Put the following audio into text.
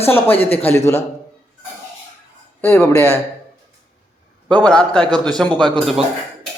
कशाला पाहिजे ते खाली तुला? ए बाबड्या, बरोबर आत काय करतोय शंभू, काय करतोय बघ.